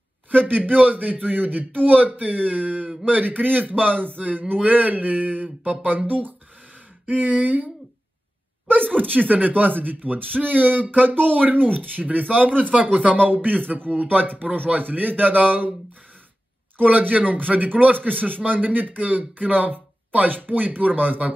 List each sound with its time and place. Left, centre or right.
0.3 s speech: right
8.8 s speech: right
12.7 s speech: right
16.7 s speech: right